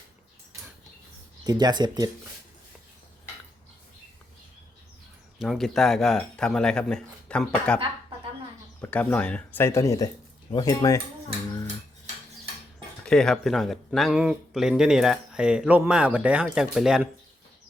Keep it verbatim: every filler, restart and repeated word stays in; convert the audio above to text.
ติดยาเสพติด น้องกีตาร์ก็ทำอะไรครับเนี่ยทำประกับ กับประกับหน่อยครับ ประกับหน่อยนะใส่ตัวนี้เลยโอ้เฮ็ดไหมอ่าโอเคครับพี่น้องก็นั่งเล่นอยู่นี่แหละไอ้ล่มมาบัดใดเฮาจังไปแล่น